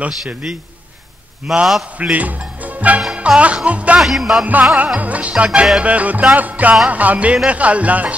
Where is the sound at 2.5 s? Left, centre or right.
Right.